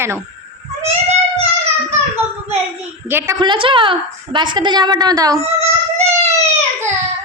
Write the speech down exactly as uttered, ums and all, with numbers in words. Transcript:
কেন? গেটটা খুলেছো? বাস্কেতে জামাটা দাও।